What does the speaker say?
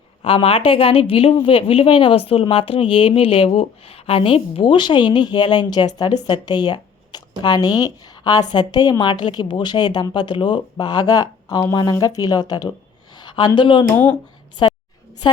ఆ మాటే కానీ విలువైన వస్తువులు మాత్రం ఏమీ లేవు అని భూషయ్యని హేళన చేస్తాడు సత్తయ్య. కానీ ఆ సత్తయ్య మాటలకి భూషయ్య దంపతులు బాగా అవమానంగా ఫీల్ అవుతారు. అందులోనూ.